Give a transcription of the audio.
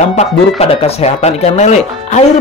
Dampak buruk pada kesehatan ikan lele. Air